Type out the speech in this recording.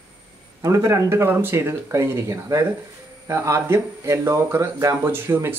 നമ്മളിപ്പോൾ രണ്ട് കളറും ചെയ്ത് കഴിഞ്ഞിരിക്കുകയാണ്. അതായത് ആദ്യം യെല്ലോ ഓക്കർ ഗാംബോജ് ഹ്യൂ മിക്സ്.